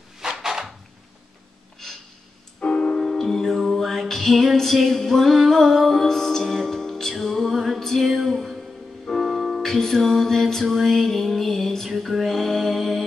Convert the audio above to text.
No, I can't take one more step towards you, 'cause all that's waiting is regret.